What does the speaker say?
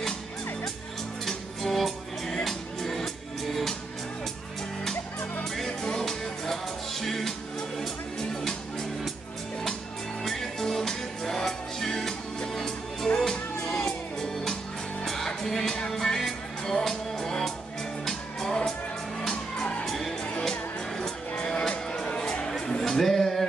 For you, baby. With or without you. With or without you. Oh, no. I can't live no. With or without. There.